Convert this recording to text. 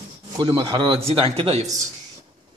كل ما الحرارة تزيد عن كده يفصل.